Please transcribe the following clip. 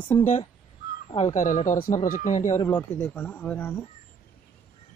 ടോറസിന്റെ ആൾക്കാരല്ല, ടോറസിന്റെ പ്രൊജക്റ്റിന് വേണ്ടി അവർ ബ്ലോക്ക് ചെയ്തേക്കാണ്. അവരാണ്.